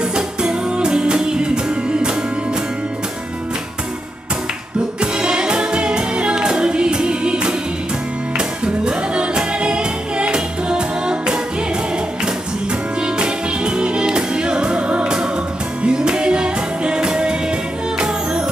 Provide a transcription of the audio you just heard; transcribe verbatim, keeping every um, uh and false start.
せてみる。僕らのメロディー、今日も誰かに届け、信じてみるよ、夢は叶えるもの。